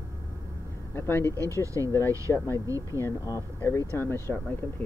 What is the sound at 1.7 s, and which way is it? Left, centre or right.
Speech, left.